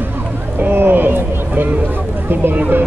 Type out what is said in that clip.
ก็ มันฟุตบอลก็